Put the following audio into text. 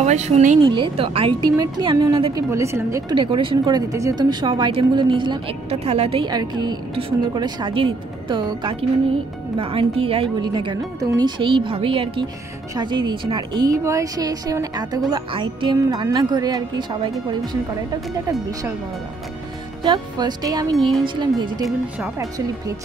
সবাই শুনেই নিলে। তো আলটিমেটলি আমি ওনাদেরকে বলেছিলাম যে একটু ডেকোরেশন করে দিতে, যেহেতু আমি সব আইটেমগুলো নিয়েছিলাম একটা থালাতেই আর কি একটু সুন্দর করে সাজিয়ে দিতে। তো কাকিমণি বা আন্টি যাই বলি না কেন, তো উনি সেইভাবেই আর কি সাজিয়ে দিয়েছেন। আর এই বয়সে এসে মানে এতগুলো আইটেম রান্না করে আর কি সবাইকে পরিবেশন করা, এটাও কিন্তু একটা বিশাল বড় ব্যাপার। যাক, ফার্স্টেই আমি নিয়ে নিয়েছিলাম vegetable chop, actually veg.